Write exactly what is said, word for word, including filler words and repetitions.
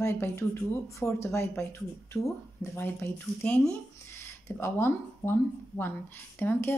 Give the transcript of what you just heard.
Divide by two، two، four divide by two، two، divide by two تاني تبقى واحد واحد واحد. تمام كده.